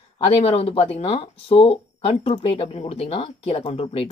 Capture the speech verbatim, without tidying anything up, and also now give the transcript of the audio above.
அதே மாதிரி வந்து பார்த்தீங்கன்னா so control plate அப்படின்னு கொடுத்தீங்கன்னா கீழே கண்ட்ரோல் பிளேட்.